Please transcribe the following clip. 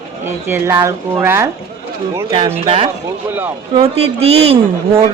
এই যে লাল কোরাল, রূপচাঁদা। প্রতিদিন ভোর।